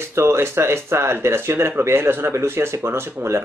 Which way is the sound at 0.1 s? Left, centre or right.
Right.